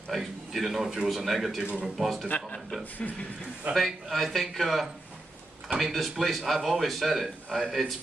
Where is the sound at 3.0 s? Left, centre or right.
Left.